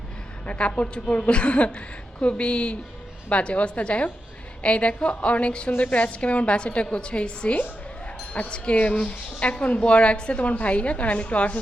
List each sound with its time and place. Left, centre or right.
0.4 s a woman's voice: left